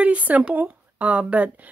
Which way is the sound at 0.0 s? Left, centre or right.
Right.